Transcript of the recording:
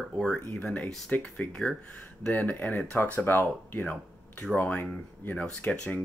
or even a stick figure, then, and it talks about, you know, drawing, you know, sketching.